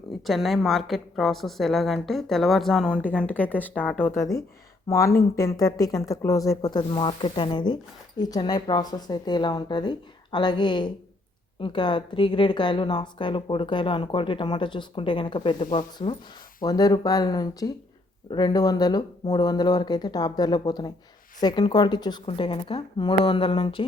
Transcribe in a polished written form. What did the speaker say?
Chennai market process ఎలాగంటే తెల్లవారుజామున 1 గంటకైతే start అవుతుంది. మార్నింగ్ 10:30కి అంత క్లోజ్ అయిపోతుంది మార్కెట్ అనేది. ఈ చెన్నై ప్రాసెస్ అయితే ఇలా ఉంటుంది. అలాగే ఇంకా 3 గ్రేడ్ కాయలు, నాసుకాయలు, పొడికాయలు, అన్క్వాలిటీ టమాటా చూసుకుంటే కనుక పెద్ద బాక్సులు 100 రూపాయల నుంచి 200, 300 వరకు అయితే టాప్ ధరలో పోతున్నాయి. సెకండ్ క్వాలిటీ చూసుకుంటే కనుక 300 నుంచి.